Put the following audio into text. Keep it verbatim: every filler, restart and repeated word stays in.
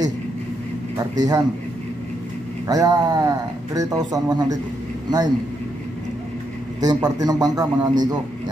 Partihan. Kaya three thousand one hundred nine. Ito yung parte ng bangka mga amigo.